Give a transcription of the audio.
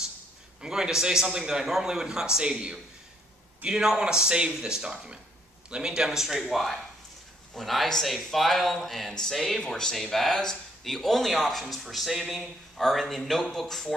I'm going to say something that I normally would not say to you. You do not want to save this document. Let me demonstrate why. When I say file and save or save as, the only options for saving are in the notebook form.